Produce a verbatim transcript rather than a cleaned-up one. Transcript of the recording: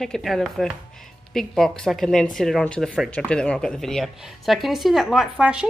Take it out of the big box, I can then sit it onto the fridge. I'll do that when I've got the video. So can you see that light flashing?